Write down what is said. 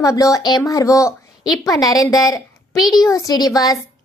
MRO Ippa Narender, PDO Srinivas,